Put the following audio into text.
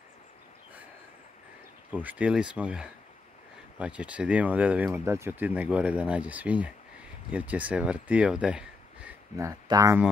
Puštili smo ga, pa će sedimo ovde da vidimo da će otidne gore da nađe svinje ili će se vrti ovde na tamo.